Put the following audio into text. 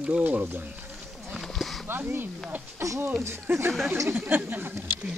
Doro bwana. Good.